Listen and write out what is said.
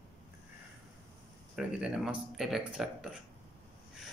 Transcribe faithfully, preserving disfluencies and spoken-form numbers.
Por aquí tenemos el extractor.